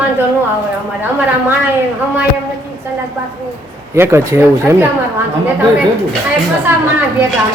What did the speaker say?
વાંધો ન આવે અમારે. અમારા માણા હમાય એમ નથી સંડાસ બાથરૂમ. એક જ છે એવું છે એમ ને? એટલે અમારે વાંધો નહીં તો અમે અહીંયા 50 માણસ ભેગા.